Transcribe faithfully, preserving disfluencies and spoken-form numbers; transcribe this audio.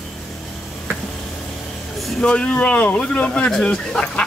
You know you wrong. Look at them bitches.